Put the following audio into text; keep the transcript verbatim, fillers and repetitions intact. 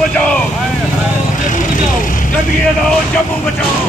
बचाओ, गंदगी हटाओ, जम्मू बचाओ।